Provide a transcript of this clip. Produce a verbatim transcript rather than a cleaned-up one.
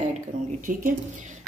Add करूँगी, ठीक है।